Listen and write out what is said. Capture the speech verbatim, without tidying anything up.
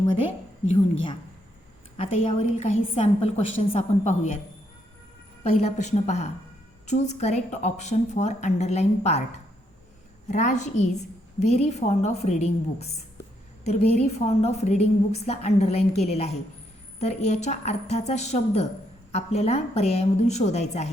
मध्ये लिहून घ्या. आता यावरील काही सॅम्पल क्वेश्चन्स आपण पाहूयात. पहिला प्रश्न पहा. Choose correct option for underline part. Raj is very fond of reading books. तर very fond of reading बुक्सला underline केलेला आहे, तर याच्या अर्थाचा शब्द आपल्याला पर्यायामधून शोधायचा आहे.